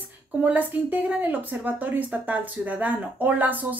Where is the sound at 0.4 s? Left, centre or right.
Right.